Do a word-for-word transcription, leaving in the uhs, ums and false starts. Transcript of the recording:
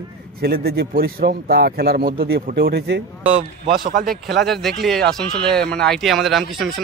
ছেলেদের যে পরিশ্রম তা খেলার মধ্য দিয়ে ফুটে উঠেছে। তো বস, সকাল থেকে খেলা যা দেখলি আসানসোলে, মানে IT আমাদের রামকৃষ্ণ মিশন।